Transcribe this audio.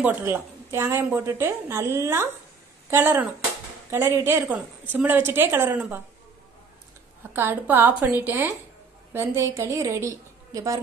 போட்டுடலாம். தேங்காயும் போட்டுட்டு நல்லா கிளறணும். கிளறிக்கிட்டே இருக்கணும். சிம்மில் வச்சுட்டே கிளறணும்பா. அக்கா அடுப்பை ஆஃப் பண்ணிட்டேன். வெந்தயக்களி ரெடி. இங்கே பாருங்க.